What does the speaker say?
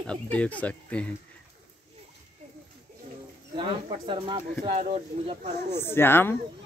आप देख सकते हैं। ग्राम पटशर्मा, भूसरा रोड, मुजफ्फरपुर। श्याम।